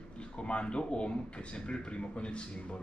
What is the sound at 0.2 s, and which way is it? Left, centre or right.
A man's voice, left.